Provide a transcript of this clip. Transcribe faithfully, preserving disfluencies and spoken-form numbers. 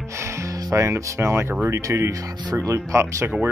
If I end up smelling like a Rooty Tooty Fruit Loop popsicle weird.